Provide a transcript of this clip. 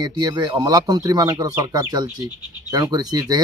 ଏଠି ଏବେ ଅମଲାତନ୍ତ୍ରୀମାନଙ୍କର ସରକାର ଚାଲିଛି। ତେଣୁକରି ସିଏ।